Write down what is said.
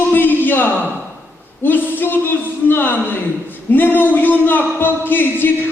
Щоби я, усюду знаний, немов юнак палкий.